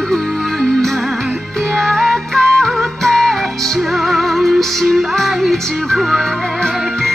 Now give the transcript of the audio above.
分啊，行到底，上心爱一回。